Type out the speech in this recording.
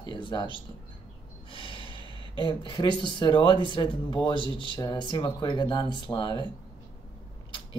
Je zašto. Hristos se rodi, sretan Božić svima koji ga danas slave.